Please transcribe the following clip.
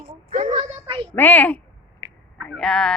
Me. Ayan.